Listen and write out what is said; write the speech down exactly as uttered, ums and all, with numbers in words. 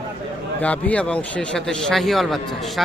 গাভী এবং সেই সাথে শাহিওয়াল বাচ্চা।